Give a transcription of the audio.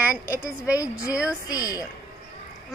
And it is very juicy.